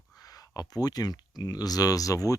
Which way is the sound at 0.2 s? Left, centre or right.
Left.